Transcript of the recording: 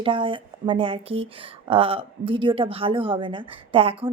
মানে আর কি ভিডিওটা ভালো হবে না। তা এখন।